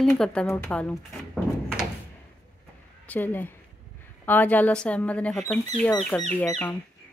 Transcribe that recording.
नहीं करता मैं उठा लूँ। चलें, आज आलस अहमद ने ख़त्म किया और कर दिया है काम।